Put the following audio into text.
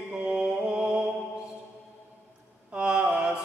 Ghost, as